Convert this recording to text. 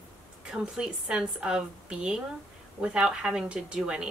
Complete sense of being without having to do anything.